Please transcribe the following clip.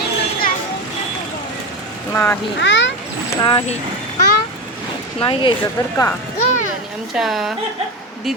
नाही नाही नाही घ्यायचं तर का? आणि आमच्या.